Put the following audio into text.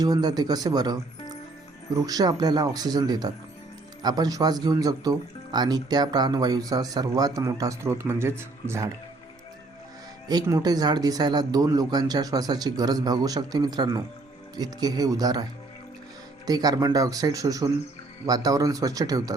जीवनदाते कसे बरं? वृक्ष आपल्याला ऑक्सिजन देतात. आपण श्वास घेऊन जगतो आणि त्या प्राणवायूचा सर्वात मोठा स्रोत म्हणजेच झाड. एक मोठे झाड दिसायला दोन लोकांच्या श्वासाची गरज भागवू शकते मित्रांनो, इतके हे उदार आहे. ते कार्बन डायऑक्साईड शोषून वातावरण स्वच्छ ठेवतात.